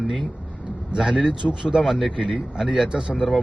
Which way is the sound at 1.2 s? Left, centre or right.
Right.